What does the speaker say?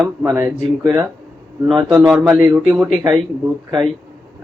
মানে জিম কইরা, নয়তো নর্মালি রুটি মুটি খাই, দুধ খাই।